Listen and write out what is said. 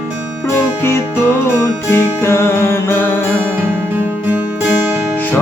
প্রকৃত ঠিকানা।